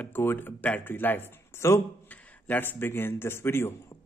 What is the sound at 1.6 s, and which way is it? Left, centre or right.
Speech, left.